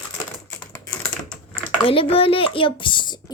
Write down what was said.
Öyle böyle yapış.